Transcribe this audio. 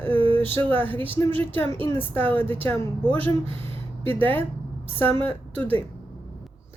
Жила грішним життям і не стала дитям Божим, піде саме туди.